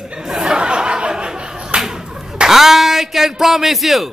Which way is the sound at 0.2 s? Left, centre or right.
Centre.